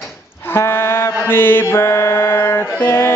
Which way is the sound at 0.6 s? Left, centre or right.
Left.